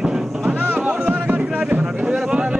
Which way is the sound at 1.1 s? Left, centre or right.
Right.